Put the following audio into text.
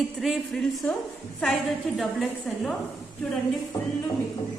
Three frills, size వచ్చి XXL. చూడండి, full మీకు.